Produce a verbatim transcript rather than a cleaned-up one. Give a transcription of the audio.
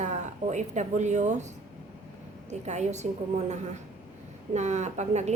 O F W. Teka, ayusin ko muna ha. Na pag nag